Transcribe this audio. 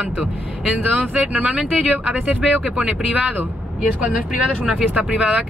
Entonces, normalmente yo a veces veo que pone privado, y es cuando es privado es una fiesta privada.